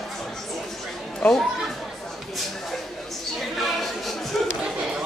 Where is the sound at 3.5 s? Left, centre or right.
Centre.